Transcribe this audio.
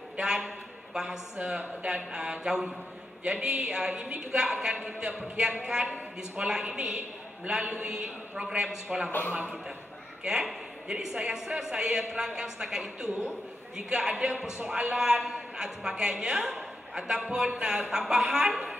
Dan bahasa dan Jawi. Jadi ini juga akan kita pergiatkan di sekolah ini melalui program sekolah makmal kita. Okay? Jadi saya rasa saya terangkan setakat itu. Jika ada persoalan atau sebagainya ataupun tambahan.